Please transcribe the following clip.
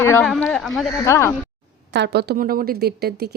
তারপর তো মোটামুটি 1:30টার দিকে।